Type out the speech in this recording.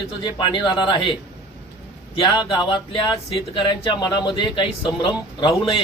जे पाणी जाणार आहे त्या गावातल्या शेतकऱ्यांच्या मनामध्ये काही संभ्रम राहू नये.